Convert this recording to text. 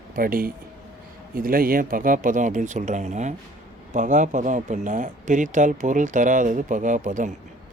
படி. இதில் ஏன் பகாப்பதம் அப்படின்னு சொல்கிறாங்கன்னா, பகாப்பதம் அப்படின்னா பிரித்தால் பொருள் தராதது பகாப்பதம்.